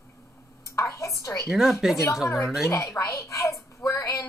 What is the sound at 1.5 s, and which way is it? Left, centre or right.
Speech, centre.